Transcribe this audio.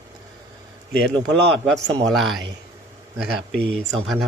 เหรียญหลวงพ่อรอดวัดสมอลาย นะครับปี